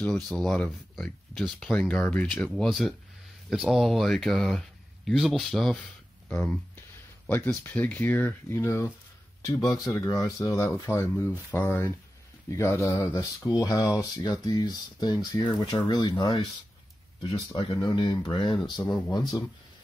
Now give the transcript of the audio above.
It's a lot of like just plain garbage. It wasn't, it's all like usable stuff. Like this pig here, you know, $2 at a garage sale, that would probably move fine. You got the schoolhouse, you got these things here, which are really nice. They're just like a no-name brand that someone wants them.